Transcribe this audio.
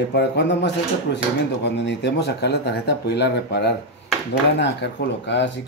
¿Para cuándo más este procedimiento? Cuando necesitemos sacar la tarjeta para irla a reparar. No la van a sacar colocada así.